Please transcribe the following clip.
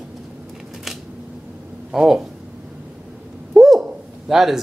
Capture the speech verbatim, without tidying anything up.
Oh. Woo! That is